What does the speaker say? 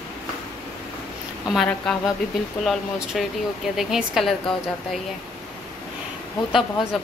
हमारा कहवा भी बिल्कुल ऑलमोस्ट रेडी हो गया। देखें इस कलर का हो जाता है, ये होता बहुत।